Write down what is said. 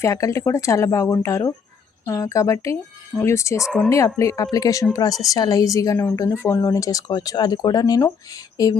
Faculty కూడా చాలా బాగుంటారు. కాబట్టి యూస్ చేసుకోండి. అప్లికేషన్ ప్రాసెస్ చాలా ఈజీగానే ఉంటుంది, ఫోన్లోనే చేసుకోవచ్చు. అది కూడా నేను.